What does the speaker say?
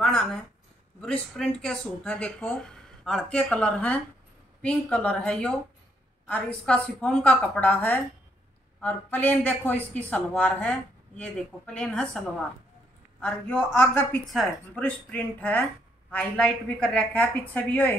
बाहणां ने brush print के suit है, देखो हल्के कलर हैं, पिंक कलर है यो, और इसका शिफॉन का कपड़ा है, और प्लेन देखो इसकी सलवार है, ये देखो प्लेन है सलवार, और यो आगे पीछे ब्रश प्रिंट है, हाईलाइट भी कर रखा है, पीछे भी यो।